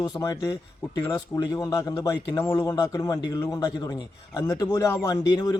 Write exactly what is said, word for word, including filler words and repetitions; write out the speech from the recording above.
ദിവസമായിട്ട് കുട്ടികളെ സ്കൂളിലേക്ക് കൊണ്ടാക്കുന്നത് ബൈക്കിന്റെ മുകളിൽ കൊണ്ടാക്കലും വണ്ടികളിൽ കൊണ്ടാക്കി തുടങ്ങി. എന്നിട്ട് പോലും ആ വണ്ടീനെ ഒരു.